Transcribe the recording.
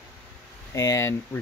And